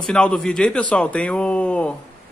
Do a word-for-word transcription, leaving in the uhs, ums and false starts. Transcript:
No final do vídeo aí, pessoal, tem o...